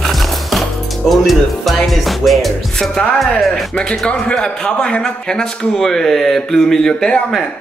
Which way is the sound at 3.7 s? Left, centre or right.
Centre.